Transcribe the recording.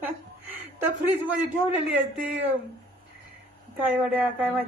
तर फ्रीजमध्ये ठेवलेली आहे ती. काय वड्या काय माहिती.